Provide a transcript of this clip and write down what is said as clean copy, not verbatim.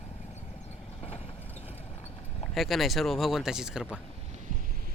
आहे का नाही? सर्व भगवंताचीच कृपा.